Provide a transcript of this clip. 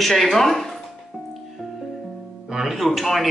Shave on. My little tiny